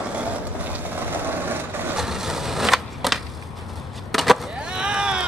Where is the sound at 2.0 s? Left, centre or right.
Centre.